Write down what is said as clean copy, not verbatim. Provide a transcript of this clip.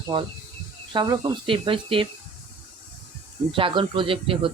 ফল, সব রকম step by step dragon প্রজেক্টে।